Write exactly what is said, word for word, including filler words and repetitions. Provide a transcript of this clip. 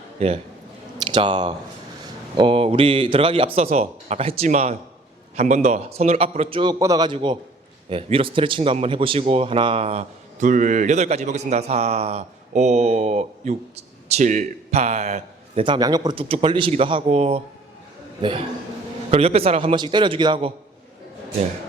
예. 자, 어, 우리 들어가기 앞서서 아까 했지만 한 번 더 손을 앞으로 쭉 뻗어가지고 예, 위로 스트레칭도 한번 해보시고 하나, 둘, 여덟 가지 해보겠습니다. 사, 오, 육, 칠, 팔. 네, 다음 양옆으로 쭉쭉 벌리시기도 하고, 네. 그리고 옆에 사람 한 번씩 때려주기도 하고, 네.